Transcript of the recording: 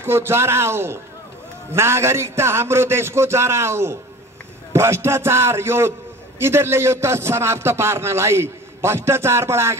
को जरा हो, नागरिकता हाम्रो देशको जरा हो। भ्रष्टाचार यो यिनीहरूले यो त समाप्त पार्नलाई भ्रष्टाचार बढाएका।